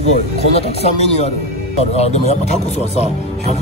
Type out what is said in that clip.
ごい、こんなたくさんメニューある。あ、でもやっぱタコスはさ、100